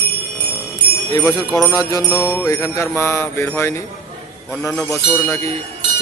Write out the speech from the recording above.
এবছর করোনার জন্য এখানকার মা বের হয়নি, অন্যান্য বছর নাকি।